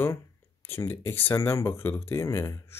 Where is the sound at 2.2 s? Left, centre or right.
Left.